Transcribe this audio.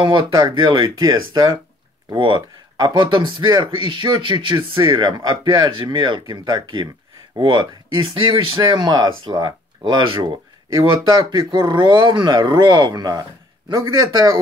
Вот так делаю тесто, вот. А потом сверху еще чуть-чуть сыром, опять же мелким таким, вот. И сливочное масло ложу. И вот так пеку ровно, ровно. Ну, где-то.